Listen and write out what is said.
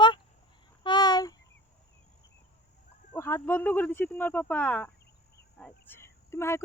High, ও হাত বন্ধ করে দিছি তোমার পাপা। আচ্ছা, তুমি হাই।